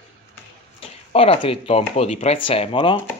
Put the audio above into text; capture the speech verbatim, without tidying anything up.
Ora trito un po' di prezzemolo.